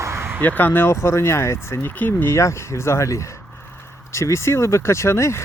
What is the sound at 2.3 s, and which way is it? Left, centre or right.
Speech, left.